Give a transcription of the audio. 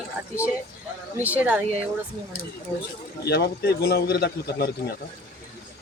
अतिशय निषेधार्ह एवढंच मी म्हणू शकते. याबाबत काही गुन्हा वगैरे दाखल करणार आहे तुम्ही आता?